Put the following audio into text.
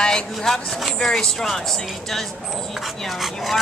Who happens to be very strong, so you are.